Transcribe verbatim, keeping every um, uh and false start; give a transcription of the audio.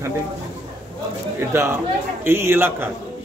এটা এই এলাকার।